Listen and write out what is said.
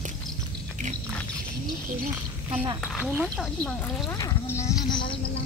Hana, memang tok cuma lewat, hana lalu-lalang.